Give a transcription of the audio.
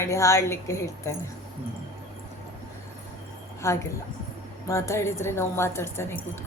ಹಾಡಲಿಕ್ಕೆ ಹೇಳ್ತೇನೆ. ಹಾಗೆಲ್ಲ ಮಾತಾಡಿದರೆ ನಾವು ಮಾತಾಡ್ತಾನೆ.